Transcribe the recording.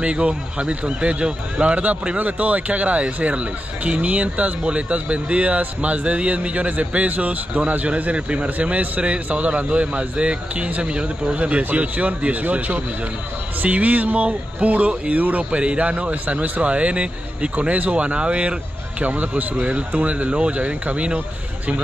Amigo Hamilton Tello. La verdad, primero que todo hay que agradecerles. 500 boletas vendidas, más de 10 millones de pesos, donaciones en el primer semestre. Estamos hablando de más de 15 millones de pesos en recolección, 18 millones. Civismo puro y duro pereirano está en nuestro ADN y con eso van a ver que vamos a construir el túnel del Lobo, ya viene en camino.